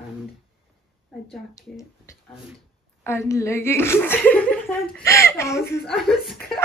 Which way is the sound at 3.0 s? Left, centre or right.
Centre.